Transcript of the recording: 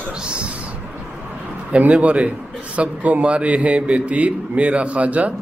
এমনি পরে সবকো মারে হ্যাঁ বেতীর মেরা খাজা।